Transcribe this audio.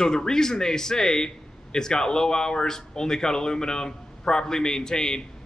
So the reason they say it's got low hours, only cut aluminum, properly maintained,